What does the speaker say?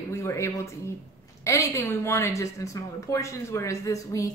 We were able to eat anything we wanted, just in smaller portions, whereas this, we